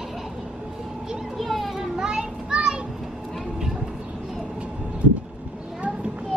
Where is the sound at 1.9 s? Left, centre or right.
Centre.